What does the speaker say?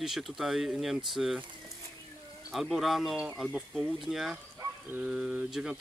Się tutaj Niemcy albo rano, albo w południe 9.